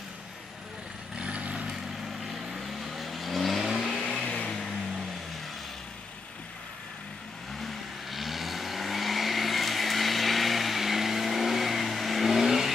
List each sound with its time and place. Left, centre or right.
1.1 s vehicle: right
2.5 s vehicle: centre
4.5 s vehicle: centre
7.5 s vehicle: centre